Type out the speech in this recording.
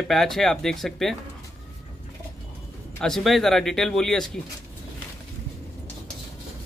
Patch है, आप देख सकते हैं। आसिफ भाई ज़रा डिटेल बोलिए इसकी।